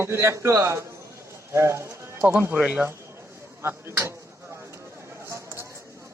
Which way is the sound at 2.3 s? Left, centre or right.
Right.